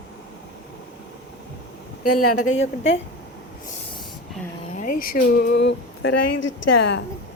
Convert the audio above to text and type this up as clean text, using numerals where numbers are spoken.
എല്ലാടെ കൈയൊക്കെ ഹായ്, സൂപ്പറായിട്ടാ.